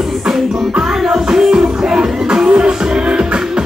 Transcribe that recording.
Save 'em. I know she's crazy.